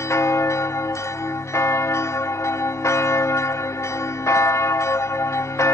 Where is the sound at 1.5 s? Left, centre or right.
Left.